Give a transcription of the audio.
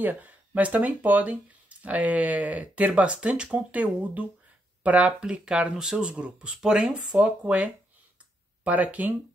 Mas também podem ter bastante conteúdo para aplicar nos seus grupos. Porém, o foco é para quem